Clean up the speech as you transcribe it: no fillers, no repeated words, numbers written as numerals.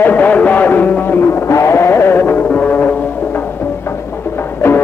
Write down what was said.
بازاری.